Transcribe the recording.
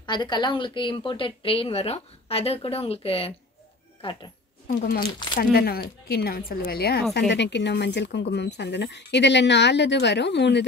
அதுக்கெல்லாம் உங்களுக்கு imported train வரும். அதை கூட உங்களுக்கு காட்டுறேன். குங்குமம் சந்தனம் கிண்ணம் சொல்லுவேன் இல்லையா, சந்தன கிண்ணம், மஞ்சள் குங்குமம் சந்தனம். இதில் 4 இது வரும், 3 இது.